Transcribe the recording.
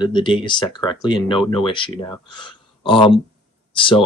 The date is set correctly and no issue now. So